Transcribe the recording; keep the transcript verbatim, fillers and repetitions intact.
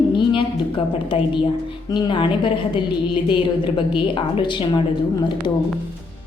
ನೀನ್ಯಾಕೆ ದುಃಖ ಪಡ್ತಾ ಇದೀಯಾ? ನಿನ್ನ ಹಣೆ ಬರಹದಲ್ಲಿ ಇಲ್ಲದೇ ಇರೋದ್ರ ಬಗ್ಗೆ ಆಲೋಚನೆ ಮಾಡೋದು ಮರೆತು ಹೋಗು.